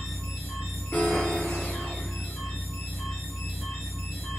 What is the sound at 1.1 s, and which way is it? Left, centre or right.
Music, centre.